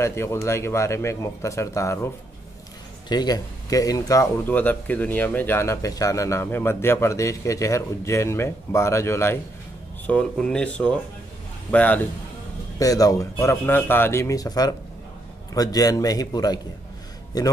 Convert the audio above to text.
अतीकुल्लाह के बारे में एक मुख्तसर तारुफ़, ठीक है, कि इनका उर्दू अदब की दुनिया में जाना पहचाना नाम है। मध्य प्रदेश के शहर उज्जैन में 12 जुलाई 1942 पैदा हुए और अपना तालीमी सफ़र उज्जैन में ही पूरा किया।